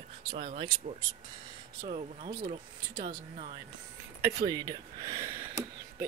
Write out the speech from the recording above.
So I like sports. So when I was little, 2009, I played.